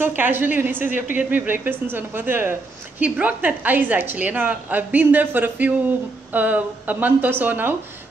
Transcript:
So casually when he says, "You have to get me breakfast" ன்னு சொன்னபோது, he broke that ice actually. ஏன்னா I've been there for a month or so now.